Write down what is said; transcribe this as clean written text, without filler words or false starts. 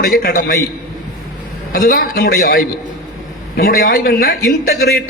கடமை. அதுதான் நம்முடைய ஆய்வு. நம்முடைய ஆய்வு என்ன? இன்டகிரேட்.